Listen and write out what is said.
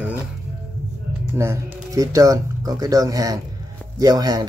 Nè, phía trên có cái đơn hàng giao hàng.